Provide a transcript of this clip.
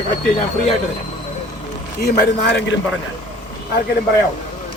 Collect ഞാൻ free ആയിട്ട് തരാം. ഈ മരുന്ന് ആരെങ്കിലും പറഞ്ഞാൽ, ആർക്കെങ്കിലും പറയാമോ?